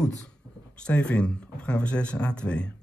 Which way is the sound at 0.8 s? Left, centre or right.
Centre.